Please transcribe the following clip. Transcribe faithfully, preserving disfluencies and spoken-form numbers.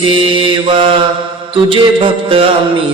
देवा, तुझे भक्त आम्ही.